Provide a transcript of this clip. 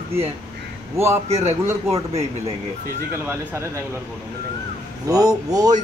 दिए हैं, वो आपके रेगुलर कोर्ट में ही मिलेंगे। फिजिकल वाले सारे रेगुलर कोर्ट में मिलेंगे। वो।